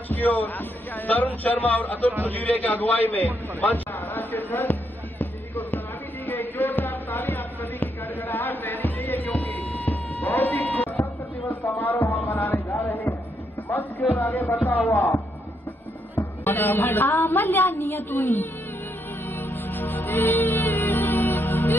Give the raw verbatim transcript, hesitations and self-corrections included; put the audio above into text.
की ओर तरुण शर्मा और अतुल खजूरिया की अगुवाई में मंच राष्ट्रीय ध्वज को सलामी दी गई। जोरदार ताली आप सभी की गड़गड़ाहट रहनी चाहिए, क्योंकि बहुत ही स्वतंत्र दिवस समारोह हम मनाने जा रहे हैं। मंच की ओर आगे बढ़ता हुआ। आ मल्या नियतुनी।